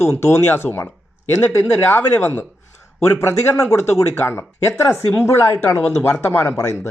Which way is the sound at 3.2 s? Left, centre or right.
Left.